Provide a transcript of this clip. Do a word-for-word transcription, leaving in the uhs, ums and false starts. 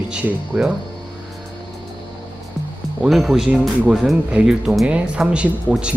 위치해 있고요. 오늘 보신 이곳은 백일동의 삼십오 층.